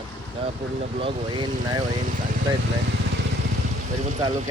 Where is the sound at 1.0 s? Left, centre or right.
Centre.